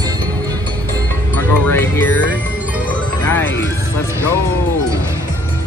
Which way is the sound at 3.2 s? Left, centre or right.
Centre.